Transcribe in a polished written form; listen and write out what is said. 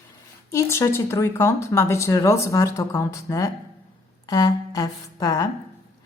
I trzeci trójkąt ma być rozwartokątny EFP.